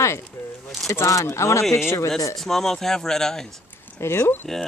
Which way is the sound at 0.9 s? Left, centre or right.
Left.